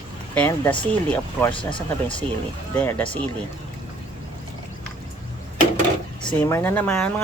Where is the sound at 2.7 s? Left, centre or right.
Centre.